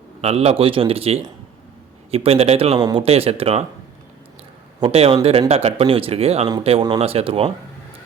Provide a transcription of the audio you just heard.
நல்லா கொதிச்சு வந்துடுச்சு. இப்போ இந்த டயத்தில் நம்ம முட்டையை சேர்த்துறோம். முட்டையை வந்து ரெண்டாக கட் பண்ணி வச்சுருக்கு. அந்த முட்டையை ஒன்று ஒன்றா சேர்த்துருவோம்.